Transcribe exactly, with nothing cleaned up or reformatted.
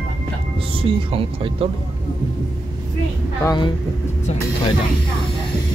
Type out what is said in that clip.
水房快到了，帮站快到。